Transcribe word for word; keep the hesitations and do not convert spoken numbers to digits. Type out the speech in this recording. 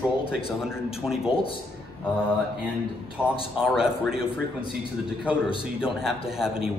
Control takes a hundred and twenty volts uh, and talks R F radio frequency to the decoder, so you don't have to have any